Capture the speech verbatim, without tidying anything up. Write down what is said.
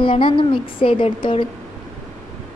നല്ലോണം ഒന്ന് മിക്സ് ചെയ്തെടുത്ത്.